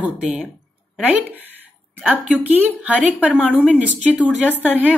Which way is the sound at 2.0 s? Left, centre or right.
Right.